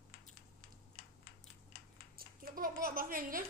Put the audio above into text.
Nggak pura-pura bahasa Inggris.